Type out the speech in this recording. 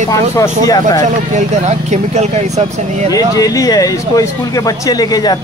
580 आता है। बच्चा लोग खेलते हैं ना, केमिकल का हिसाब से नहीं है। ये जेली है, इसको स्कूल के बच्चे लेके जाते।